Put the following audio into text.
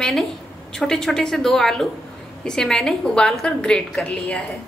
मैंने छोटे छोटे से 2 आलू इसे मैंने उबाल कर ग्रेट कर लिया है।